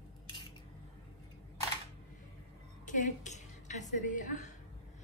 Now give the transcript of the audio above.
Keeg casariye ah.